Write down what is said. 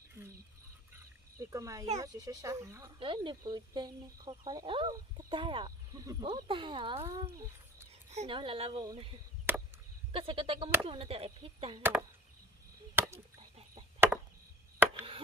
Ừ. Vì có mà nó chỉ sẽ sát nó. Ơ, nè phụ tên nè khó khó đấy. Ơ, ta à. Ô ta à. Nó là vụ này. Có thể cái tay có một chút nó để phít ta rồi.